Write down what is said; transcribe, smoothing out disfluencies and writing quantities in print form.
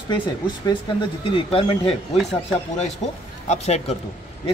Space है, उस space के अंदर जितनी रिक्वायरमेंट है वो हिसाब से आप पूरा इसको आप सेट कर दो। ये।